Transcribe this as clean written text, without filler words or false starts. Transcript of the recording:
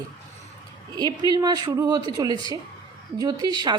April মাস শুরু হতে চলেছে। জ্যোতিষ।